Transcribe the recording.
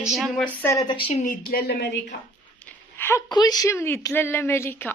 داكشي المعسله، داكشي من يد لاله مليكة. ها كلشي من يد لاله مليكة.